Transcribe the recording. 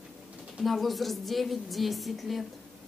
На возраст 9-10 лет.